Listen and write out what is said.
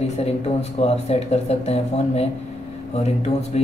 इस रिंगटोन्स को आप सेट कर सकते हैं फ़ोन में और रिंगटोन्स भी।